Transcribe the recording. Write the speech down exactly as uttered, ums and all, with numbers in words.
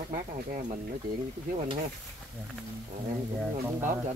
Mát mát hai cái mình nói chuyện chút xíu anh ha. Dạ. À, em cũng muốn báo cho anh.